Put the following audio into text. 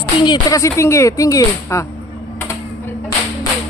Tinggi, kasih tinggi, tinggi.